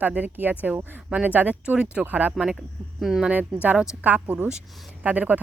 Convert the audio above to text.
তাদের কি আছে, মানে যাদের চরিত্র খারাপ, মানে মানে যারা হচ্ছে কাপুরুষ, তাদের কথা।